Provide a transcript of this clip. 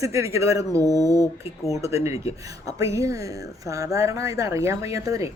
ഇരിക്കുന്നവരെ നോക്കിക്കൊണ്ട് തന്നെ ഇരിക്കും. അപ്പം ഈ സാധാരണ ഇതറിയാൻ വയ്യാത്തവരെ.